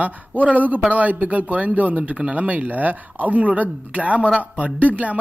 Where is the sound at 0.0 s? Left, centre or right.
Right.